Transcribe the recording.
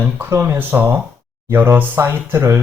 크롬에서 여러 사이트를